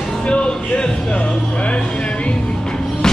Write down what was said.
Still this though, right? You know what I mean?